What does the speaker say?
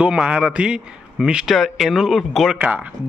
महारथी mister annual उर्फ गोर्खा।